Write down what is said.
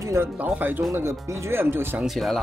呢，脑海中那个 BGM 就响起来了。